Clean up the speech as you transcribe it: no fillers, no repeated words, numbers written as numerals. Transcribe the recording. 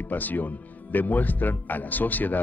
Demuestran a la sociedad.